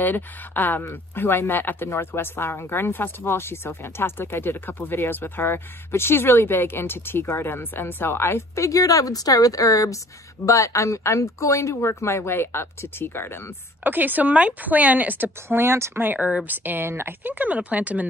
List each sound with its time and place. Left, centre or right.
0.0 s speech: left
13.8 s speech: right
15.4 s speech: right